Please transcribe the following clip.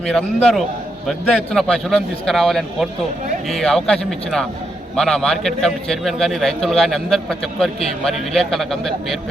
మీరందరూ పెద్ద ఎత్తున పశువులను తీసుకురావాలని కోరుతూ ఈ అవకాశం ఇచ్చిన మన market committee chairman కానీ, రైతులు కానీ అందరికి ప్రతి ఒక్కరికి మరి విలేకరులకు అందరికి పేరు.